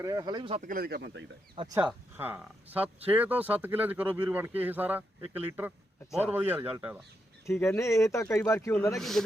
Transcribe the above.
ہلے وی 7 کلے چ کرنا چاہیدا ہے۔ ہاں، 7، 6 توں 7 کلے چ کرو ویر بن کے ایہہ سارا 1 لیٹر، بہت ودھیا رزلٹ ہے ایہدا۔ ٹھیک ہے۔ نہیں، ایہہ تاں کئی وار کی ہوندا نا کہ۔